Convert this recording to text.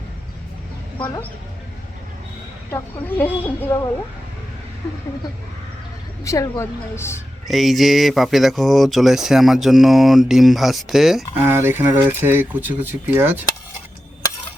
বলো, টক করে দিবা বলো। বিশাল বদমাইশ। এই যে পাপড়ি দেখো চলে এসেছে আমার জন্য ডিম ভাজতে, আর এখানে রয়েছে কুচি কুচি পেঁয়াজ।